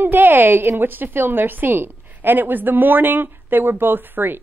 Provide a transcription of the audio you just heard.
Day in which to film their scene, and it was the morning they were both free.